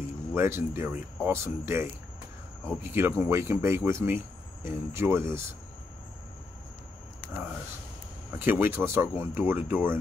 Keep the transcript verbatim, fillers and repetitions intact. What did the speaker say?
Legendary, awesome day. I hope you get up and wake and bake with me and enjoy this. Uh, I can't wait till I start going door to door. And